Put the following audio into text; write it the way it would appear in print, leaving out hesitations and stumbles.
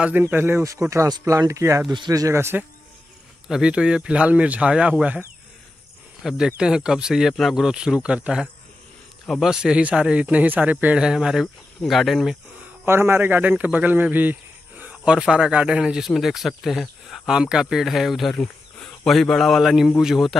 5 दिन पहले उसको ट्रांसप्लांट किया है दूसरे जगह से। अभी तो ये फ़िलहाल मुरझाया हुआ है, अब देखते हैं कब से ये अपना ग्रोथ शुरू करता है। और बस यही सारे, इतने ही सारे पेड़ हैं हमारे गार्डन में। और हमारे गार्डन के बगल में भी और सारा गार्डन है जिसमें देख सकते हैं आम का पेड़ है, उधर वही बड़ा वाला नींबू जो होता।